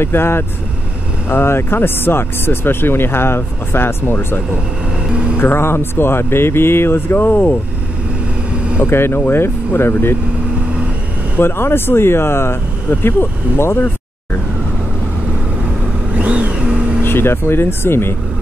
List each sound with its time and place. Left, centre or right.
0.0 s speech: left
5.4 s speech: left
8.7 s speech: left
11.3 s speech: left
16.2 s vehicle: right
17.0 s speech: left